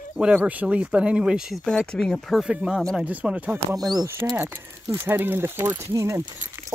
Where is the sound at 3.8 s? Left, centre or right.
Right.